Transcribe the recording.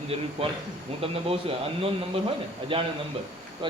બિનજરૂરી ફોન, હું તમને બહુ શું, અનનોન નંબર હોય ને, અજાણ્યો નંબર, તો.